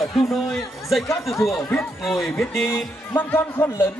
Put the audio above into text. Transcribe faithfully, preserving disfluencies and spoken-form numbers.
Đu nôi dạy con từ thuở biết ngồi biết đi, mang con khôn lớn.